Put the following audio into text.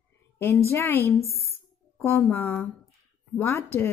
Enzymes, comma, water.